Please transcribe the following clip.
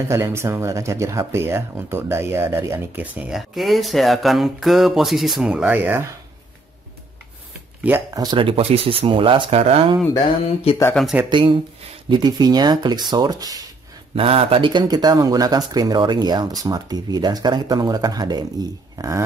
Kalian bisa menggunakan charger HP ya untuk daya dari Anycase-nya ya. Oke, saya akan ke posisi semula ya. Ya, sudah di posisi semula sekarang dan kita akan setting di TV-nya, klik search. Nah, tadi kan kita menggunakan screen mirroring ya untuk Smart TV dan sekarang kita menggunakan HDMI. Nah,